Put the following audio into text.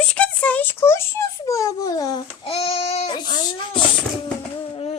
Kedi, sen hiç konuşmuyorsun bana. Anlamadım.